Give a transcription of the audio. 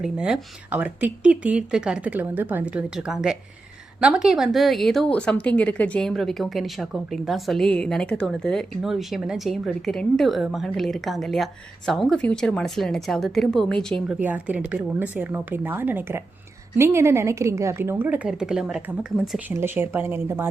அப்படின்னு அவர் திட்டி தீர்த்து கருத்துக்களை வந்து பகிர்ந்துட்டு வந்துட்டு இருக்காங்க. நமக்கே வந்து ஏதோ சம்திங் இருக்குது ஜெயம் ரவிக்கும் கெனிஷாக்கும் அப்படின்னு தான் சொல்லி நினைக்க தோணுது. இன்னொரு விஷயம் என்ன, ஜெயம் ரவிக்கு 2 மகன்கள் இருக்காங்க இல்லையா? ஸோ அவங்க ஃபியூச்சர் மனசில் நினச்சாவது திரும்பவுமே ஜெயம் ரவி ஆர்த்தி 2 பேரும் ஒன்று சேரணும் அப்படின்னு நான் நினைக்கிறேன். நீங்கள் என்ன நினைக்கிறீங்க அப்படின்னு உங்களோட கருத்துக்களை மறக்காம கமெண்ட் செக்ஷனில் ஷேர் பண்ணுங்கள். இந்த மாதிரி.